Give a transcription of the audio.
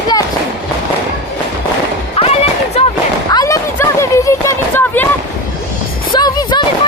Leci. Ale widzowie, widzicie, widzowie? Są widzowie.